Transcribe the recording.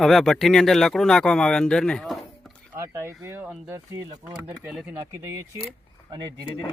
હવે આ ભઠ્ઠીની અંદર લકડું નાખવામાં આવે અંદર ને? આ ટાઈપે અંદરથી લકડું અંદર પહેલેથી નાખી દઈએ છીએ અને ધીરે ધીરે.